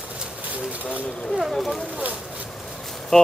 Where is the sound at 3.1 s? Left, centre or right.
Centre.